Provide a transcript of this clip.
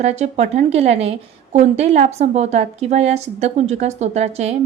पठण केल्याने कोणते लाभ संभवतात किंवा या सिद्धकुंजिका स्तोत्राचे.